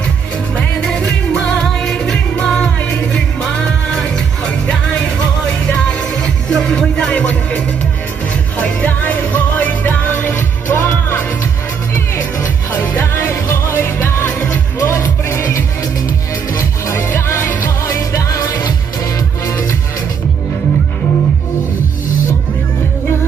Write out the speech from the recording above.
Мене тримай, тримай, тримай, гойдай, гойдай. Трохи гойдаємо таки. Гойдай, гойдай, два. І гойдай, гойдай, ось привіт. Гойдай, гойдай. Добре.